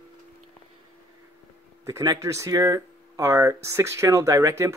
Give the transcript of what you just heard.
The connectors here are 6-channel direct input.